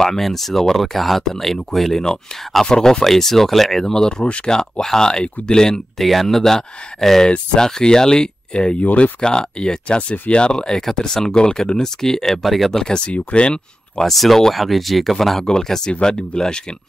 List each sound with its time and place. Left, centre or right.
0.0 s speech: centre
3.9 s speech: left
5.9 s speech: centre; by 8.7 s left
8.8 s speech: left
9.2 s speech: centre
12.8 s speech: left
14.0 s speech: centre; by 16.6 s left